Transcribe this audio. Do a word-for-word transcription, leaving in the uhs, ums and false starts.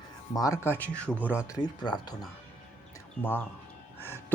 মার কাছে শুভরাত্রির প্রার্থনা। মা।